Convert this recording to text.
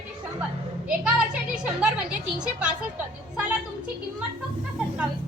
100, एका वर्षाचे 100 म्हणजे 365 दिवसाला तुमची किंमत फक्त 27.